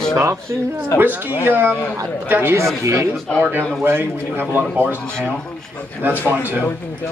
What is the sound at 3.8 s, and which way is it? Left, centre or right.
A man's voice, right.